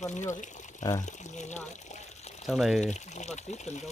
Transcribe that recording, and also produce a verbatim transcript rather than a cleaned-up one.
À. Trong này.